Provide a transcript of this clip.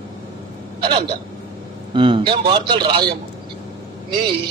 అని అంట. మేము వార్తలు రాయము. నీ.